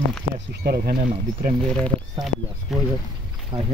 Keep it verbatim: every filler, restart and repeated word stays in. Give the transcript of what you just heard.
Não tinha essa história vendo não. De primeira era saber as coisas. A gente